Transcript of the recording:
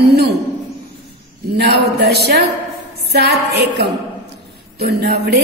96, 9 દશક 7 એકમ, તો નવડે.